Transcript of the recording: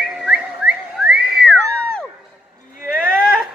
Yeah!